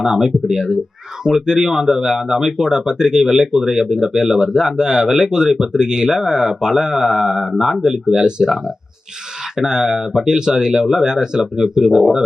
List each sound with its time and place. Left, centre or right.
0.0 s speech: centre